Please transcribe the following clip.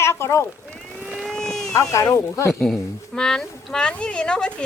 เอากระโรง เอากระโรงเฮ้ย มันนี่ลีเนาะพ่อถิ